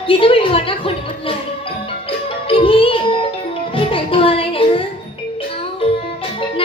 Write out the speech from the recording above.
หญิงจะไม่มีวันรักคนอย่างมันเลย นี่พี่ พี่แต่งตัวอะไรเนี่ยฮะ เอา